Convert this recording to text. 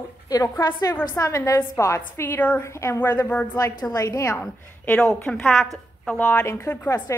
It'll crust over some in those spots, feeder and where the birds like to lay down. It'll compact a lot and could crust